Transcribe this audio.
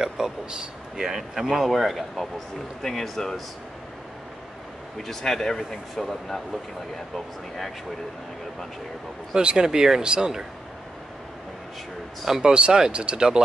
Got bubbles. Yeah, I'm well aware I got bubbles. The thing is, though, is we just had everything filled up, not looking like it had bubbles, and he actuated it, and then I got a bunch of air bubbles. Well, there's going to be air in the cylinder. Making sure it's on both sides. It's a double